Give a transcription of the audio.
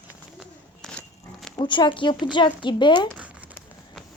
Uçak yapacak gibi.